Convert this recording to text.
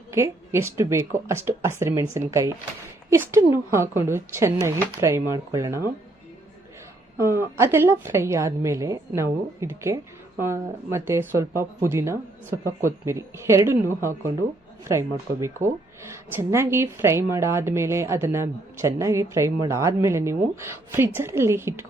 ಎಷ್ಟು ಬೇಕೋ ಅಷ್ಟು ಹಸಿರು ಮೆಣಸಿನ್ಕಾಯಿ ಇಷ್ಟನ್ನು ಹಾಕ್ಕೊಂಡು ಚೆನ್ನಾಗಿ ಫ್ರೈ ಮಾಡ್ಕೊಳ್ಳೋಣ. ಅದೆಲ್ಲ ಫ್ರೈ ಆದಮೇಲೆ ನಾವು ಇದಕ್ಕೆ ಮತ್ತು ಸ್ವಲ್ಪ ಪುದೀನ, ಸ್ವಲ್ಪ ಕೊತ್ತಂಬರಿ ಎರಡನ್ನೂ ಹಾಕ್ಕೊಂಡು ಫ್ರೈ ಮಾಡ್ಕೋಬೇಕು. ಚೆನ್ನಾಗಿ ಫ್ರೈ ಮಾಡಾದಮೇಲೆ, ಅದನ್ನು ಚೆನ್ನಾಗಿ ಫ್ರೈ ಮಾಡಾದಮೇಲೆ ನೀವು ಫ್ರಿಜ್ಜರಲ್ಲಿ ಇಟ್ಕೊಂಡು.